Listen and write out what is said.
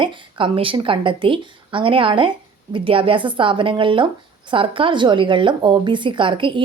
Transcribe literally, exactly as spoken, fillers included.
Commission കണ്ടെത്തി. അങ്ങനെയാണ് വിദ്യാഭ്യാസ സ്ഥാപനങ്ങളിലും സർക്കാർ ജോലികളിലും ഒ ബി സിക്കാർക്ക് ഈ.